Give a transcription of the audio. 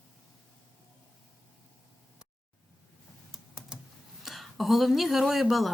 Головні герої балади.